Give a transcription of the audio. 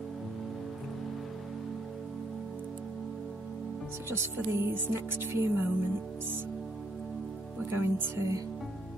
So just for these next few moments, we're going to